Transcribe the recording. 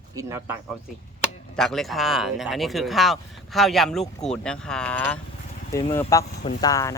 กินเอาตักเอาสิ ตักเลยค่ะนะคะ นี่คือข้าวยำลูกกูดนะคะ ฝีมือป้าขนตา